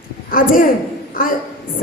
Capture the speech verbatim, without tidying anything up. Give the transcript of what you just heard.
આજે આ.